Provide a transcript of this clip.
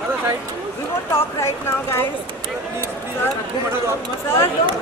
We won't talk right now, guys. Please, sir. Sir.